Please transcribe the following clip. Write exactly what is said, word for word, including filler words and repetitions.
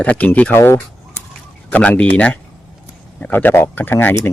ถ้ากิ่งที่เขา กำลังดีนะ เขาจะปอกค่อนข้างง่ายนิดนึง.